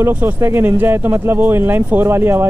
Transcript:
लोग सोचते हैं कि निंजा है तो मतलब वो इनलाइन 4 वाली आवाज़।